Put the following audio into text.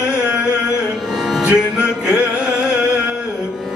जिनके।